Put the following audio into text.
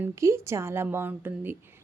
చాలా బాగుంటుంది.